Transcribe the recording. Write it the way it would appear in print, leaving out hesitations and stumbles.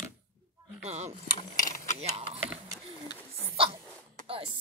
Yeah. So, I